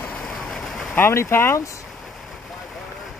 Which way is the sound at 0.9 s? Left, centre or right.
Left.